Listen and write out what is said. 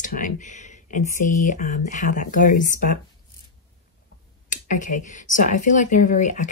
Time and see how that goes. But okay, so I feel like they're a very